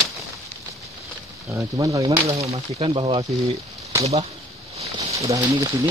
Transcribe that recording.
Cuman Kang Iman udah memastikan bahwa si lebah udah ini ke sini.